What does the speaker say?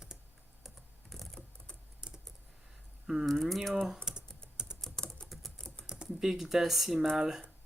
New BigDecimal.